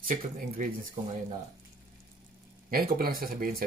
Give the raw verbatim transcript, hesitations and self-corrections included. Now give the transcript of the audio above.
Secret ingredients ko ngayon na ngayon ko pa lang sasabihin sa